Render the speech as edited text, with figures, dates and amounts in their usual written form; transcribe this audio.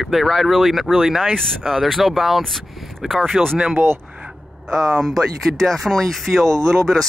They ride really, really nice. There's no bounce. The car feels nimble, but you could definitely feel a little bit of